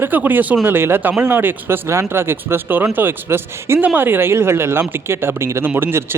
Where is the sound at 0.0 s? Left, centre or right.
Right.